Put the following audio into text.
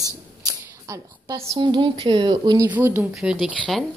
Alors, passons donc au niveau donc des graines.